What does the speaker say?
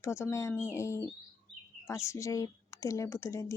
প্রথমে আমি এই 5 লিটার তেলের বোতলে।